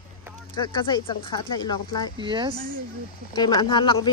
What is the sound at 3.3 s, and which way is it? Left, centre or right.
Speech, centre.